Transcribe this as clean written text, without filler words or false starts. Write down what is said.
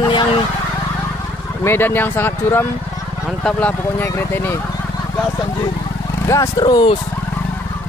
Medan yang sangat curam, mantap lah pokoknya kereta ini. Gas anjing. Gas terus.